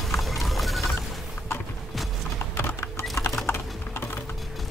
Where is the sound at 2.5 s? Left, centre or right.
Left.